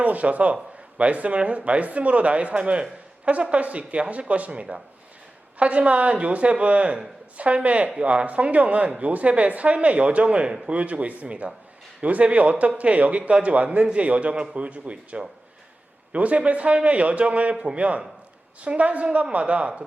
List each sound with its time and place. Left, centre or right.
0.0 s speech: right
10.2 s speech: right